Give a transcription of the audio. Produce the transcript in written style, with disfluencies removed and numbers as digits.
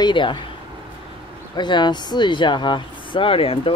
一点，我想试一下哈，12点多。